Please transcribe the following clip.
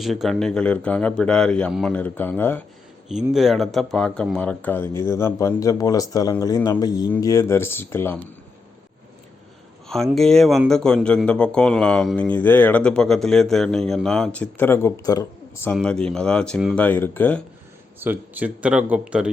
கன்னிகள் இருக்காங்க, பிடாரி அம்மன் இருக்காங்க. இந்த இடத்த பார்க்க மறக்காதீங்க. இதுதான் பஞ்சபூல ஸ்தலங்களையும் நம்ம இங்கேயே தரிசிக்கலாம். அங்கேயே வந்து கொஞ்சம் இந்த பக்கம் நீங்கள் இதே இடது பக்கத்துலேயே தேடினீங்கன்னா சித்திரகுப்தர் சன்னதி, அதாவது சின்னதாக இருக்குது. ஸோ சித்திரகுப்தர்.